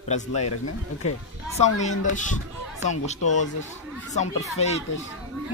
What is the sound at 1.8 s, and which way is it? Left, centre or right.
Speech, left.